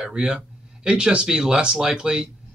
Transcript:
Diarrhea. HSV less likely.